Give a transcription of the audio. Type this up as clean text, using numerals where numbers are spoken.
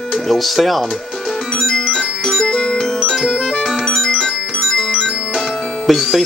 It'll stay on.